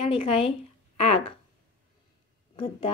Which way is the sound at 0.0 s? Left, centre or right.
Left.